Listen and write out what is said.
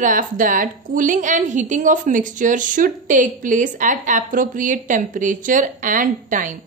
Graph that cooling and heating of mixture should take place at appropriate temperature and time.